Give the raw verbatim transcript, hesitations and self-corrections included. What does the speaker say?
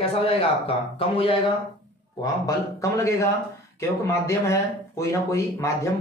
कैसा हो जाएगा आपका, कम हो जाएगा, वहां बल कम लगेगा, क्योंकि माध्यम है, कोई ना कोई माध्यम।